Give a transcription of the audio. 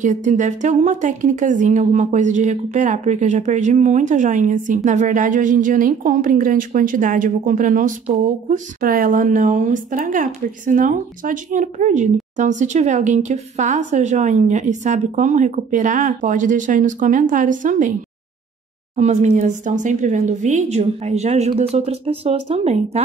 Porque deve ter alguma técnicazinha, alguma coisa de recuperar, porque eu já perdi muita joinha assim. Na verdade, hoje em dia eu nem compro em grande quantidade, eu vou comprando aos poucos pra ela não estragar, porque senão só dinheiro perdido. Então, se tiver alguém que faça joinha e sabe como recuperar, pode deixar aí nos comentários também. Como as meninas estão sempre vendo o vídeo, aí já ajuda as outras pessoas também, tá?